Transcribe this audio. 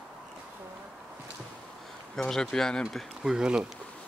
Joo, se pienempi. Hui helvetti.